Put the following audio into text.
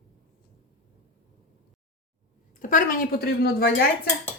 Тепер мені потрібно 2 яйця.